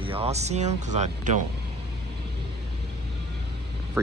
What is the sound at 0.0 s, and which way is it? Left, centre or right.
Speech, centre.